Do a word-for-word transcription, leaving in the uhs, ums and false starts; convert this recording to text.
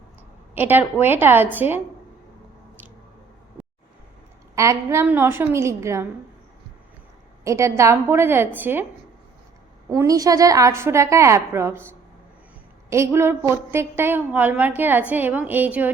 এটার ওয়েট আছে এক গ্রাম নশো মিলিগ্রাম। এটার দাম পড়ে যাচ্ছে উনিশ হাজার আটশো টাকা অ্যাপ্রক্স। এগুলোর প্রত্যেকটাই হলমার্কের আছে এবং এইচ।